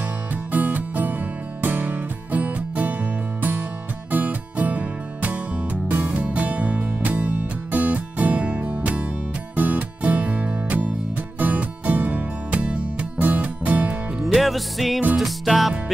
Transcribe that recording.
It never seems to stop.